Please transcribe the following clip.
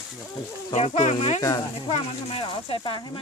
สองตัวนี้ไม่กล้า อย่าขว้างมันทำไมหรอเอาใส่ปากให้มัน